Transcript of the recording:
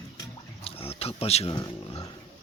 아, 탁발식을.